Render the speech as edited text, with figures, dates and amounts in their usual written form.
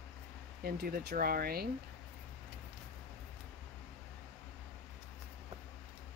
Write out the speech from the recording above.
and do the drawing.